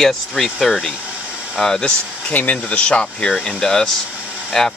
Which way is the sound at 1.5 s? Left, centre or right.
Centre.